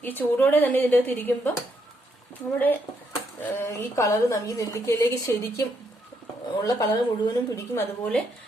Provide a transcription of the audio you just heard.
ഈ ചൂടോടെ തന്നെ ഇതിന്റെ അകത്ത് ഇരിക്കുമ്പം നമ്മുടെ ഈ കളറ് ഈ നെല്ലിക്കയിലേക്ക് ശരിക്കും ഉള്ള കളറ് മുഴുവനും പിടിക്കും. അതുപോലെ.